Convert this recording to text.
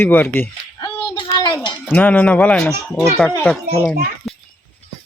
দিব আর কি। না না না, ভালাই না, ও তাক তাক, ভালাই না।